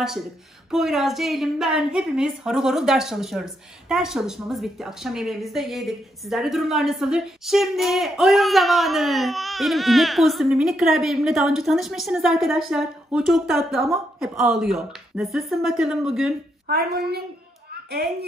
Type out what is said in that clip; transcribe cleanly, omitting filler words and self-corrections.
Başladık. Poyraz, Ceylin, ben hepimiz harıl harıl ders çalışıyoruz. Ders çalışmamız bitti. Akşam yemeğimizi de yedik. Sizlerde durumlar nasıldır? Şimdi oyun zamanı. Benim inek kostümlü minik kralbeyimle daha önce tanışmıştınız arkadaşlar. O çok tatlı ama hep ağlıyor. Nasılsın bakalım bugün? Harmony'nin en